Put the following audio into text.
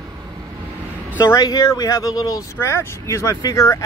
So right here we have a little scratch. Use my finger.